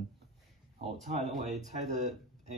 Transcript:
好，拆兩位猜的。